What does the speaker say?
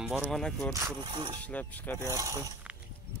Bor, mana ko'rib turibsiz, ishlab chiqaryapti.